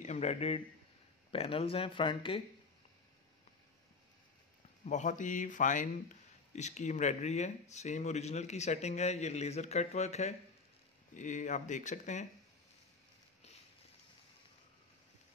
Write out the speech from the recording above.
Embroidered panels हैं front के, बहुत ही फाइन इसकी एम्ब्रॉयडरी है, सेम ओरिजिनल की सेटिंग है। ये laser cut work है, ये आप देख सकते हैं।